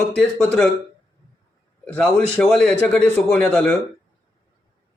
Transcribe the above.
मग तेच पत्रक राहुल शेवाले याच्याकडे सोपवण्यात आलं.